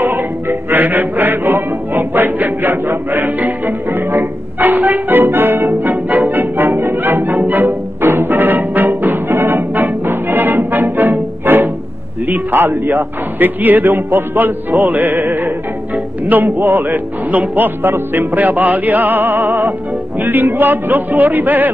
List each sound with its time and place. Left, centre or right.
0.0 s music: right
12.3 s a sound: right
13.4 s speech: right